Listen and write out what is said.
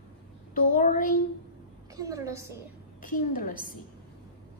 Dorling Kindersley. Kindersley.